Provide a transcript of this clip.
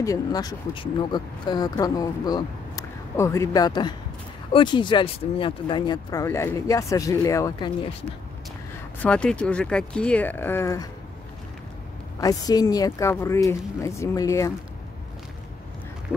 Наших очень много крановых было. Ох, ребята, очень жаль, что меня туда не отправляли. Я сожалела, конечно. Смотрите уже, какие осенние ковры на земле.